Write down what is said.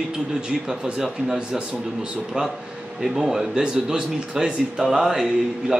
Todeji para fazer a finalização do nosso prato. E bom, desde 2013 ele está lá e il a